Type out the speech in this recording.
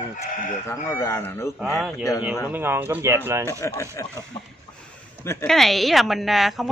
Dừa thắng nó ra là nước đó, dừa nhiều nó mới ngon, cốm dẹp là. Cái này ý là mình không.